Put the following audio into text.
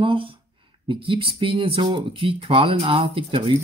Noch mit Gipsbinden so wie quallenartig darüber.